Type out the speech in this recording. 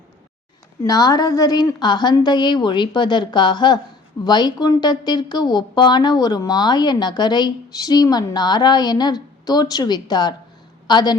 நாரதரின் அகந்தையை ஒழிப்பதற்காக வைகுண்டத்திற்கு ஒப்பான ஒரு மாய நகரை ஸ்ரீமன் நாராயணர் தோற்றுவித்தார். அதனை.